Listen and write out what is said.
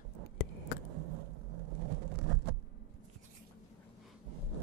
(no speech)